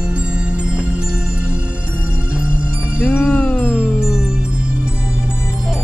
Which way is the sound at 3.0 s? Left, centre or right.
Left.